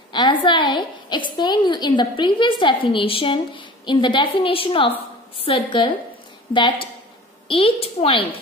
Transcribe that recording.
As I explained you in the previous definition, in the definition of circle, that each point